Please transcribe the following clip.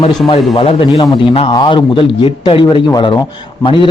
மாதிரி சுமார் இது வளர்ந்த நீளம் பார்த்தீங்கன்னா 6 முதல் 8 அடி வரைக்கும் வளரும். மனிதர்கள்.